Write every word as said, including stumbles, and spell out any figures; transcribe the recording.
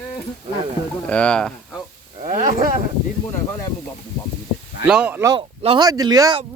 เออ เอา ดินมูนเขาแล้วมึงบอกบอกอยู่ เราเราเราเขาจะเหลือ